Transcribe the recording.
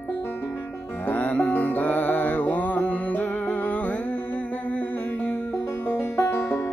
And I wonder where you.